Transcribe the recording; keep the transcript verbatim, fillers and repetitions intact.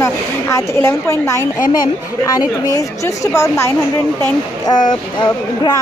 At eleven point nine millimeters, and it weighs just about nine hundred ten uh, uh, grams.